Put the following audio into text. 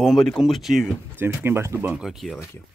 Bomba de combustível, sempre fica embaixo do banco, aqui, ela aqui, ó.